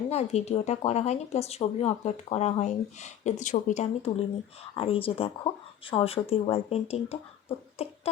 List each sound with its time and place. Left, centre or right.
0.1 s speech: left